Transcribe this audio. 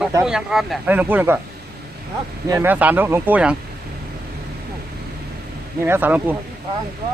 หลวงปู่ยังครับเนี่ย ไอ้หลวงปู่ยังก็ นี่แม่สารหลวงปู่ยัง นี่แม่สารหลวงปู่